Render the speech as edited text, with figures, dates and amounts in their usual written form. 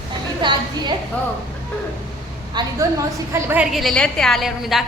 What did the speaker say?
आणि इथं आजी आहे. हो. आणि दोन मावशी खाली बाहेर गेलेले आहेत, ते आल्यावर मी दाखव.